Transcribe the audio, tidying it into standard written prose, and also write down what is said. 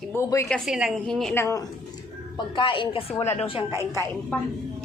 Si Buboy kasi nang hingi ng pagkain kasi wala daw siyang kain-kain pa.